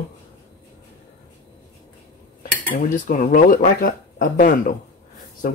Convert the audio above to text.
And we're just going to roll it like a bundle. So